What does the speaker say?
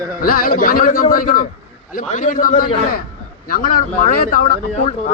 അല്ല, അയാൾ മാന്യമായിട്ട് സംസാരിക്കണം. അല്ല, മാന്യമായിട്ട് സംസാരിക്കണ്ടേ? ഞങ്ങളെ മഴയത്ത് അവിടെ.